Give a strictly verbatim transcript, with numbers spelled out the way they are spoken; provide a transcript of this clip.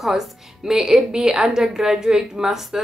Course, may it be undergraduate, master's.